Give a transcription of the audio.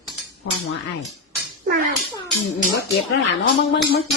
พอหัวไอ้ บ่เจ็บแล้วล่ะเนาะมึงมึงมึง